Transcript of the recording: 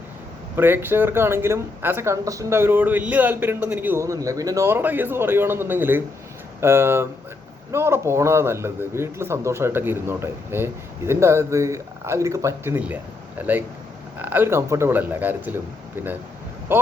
പ്രേക്ഷകർക്കാണെങ്കിലും as A contestant അവരോട് വലിയ താല്പര്യം ഉണ്ടെന്ന് എനിക്ക് തോന്നുന്നില്ല. പിന്നെ നോറയുടെ കേസ് പറയുകയാണെന്നുണ്ടെങ്കിൽ നോറ പോണതാ നല്ലത്, വീട്ടിൽ സന്തോഷമായിട്ടൊക്കെ ഇരുന്നോട്ടെ. ഇതിന്റെ അകത്ത് അവർക്ക് പറ്റണില്ല, ലൈക്ക് അവർ കംഫർട്ടബിൾ അല്ല, കരച്ചിലും പിന്നെ.